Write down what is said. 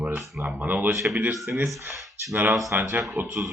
Numarasından bana ulaşabilirsiniz. Çınar Alsancak 30.